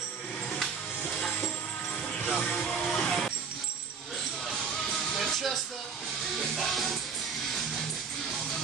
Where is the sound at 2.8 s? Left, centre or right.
Centre.